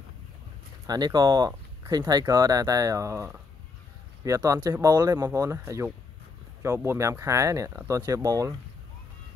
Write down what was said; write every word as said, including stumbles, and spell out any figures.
ហើយនេះក៏ King Tiger ដែរតែវាអត់ទាន់ចេះបូលទេបងប្អូនណាអាយុចូលបួន ប្រាំខែនេះអត់ទាន់ចេះបូល។